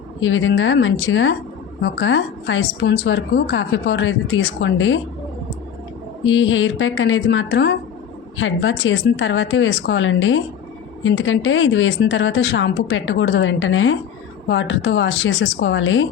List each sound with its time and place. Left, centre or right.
0.2 s a woman's voice: left
6.2 s a woman's voice: left